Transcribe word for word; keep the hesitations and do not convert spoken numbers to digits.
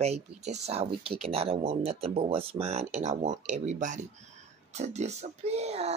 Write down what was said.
Baby. This how we kicking. I don't want nothing but what's mine, and I want everybody to disappear.